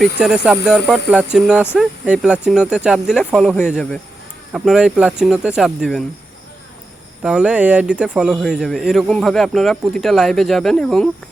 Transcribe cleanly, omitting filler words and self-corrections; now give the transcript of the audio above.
পিকচারে চাপ দেওয়ার পর প্লাস চিহ্ন আছে, এই প্লাস চিহ্নতে চাপ দিলে ফলো হয়ে যাবে। আপনারা এই প্লাস চিহ্নতে চাপ দিবেন, তাহলে এই আইডিতে ফলো হয়ে যাবে। এরকমভাবে আপনারা প্রতিটা লাইভে যাবেন এবং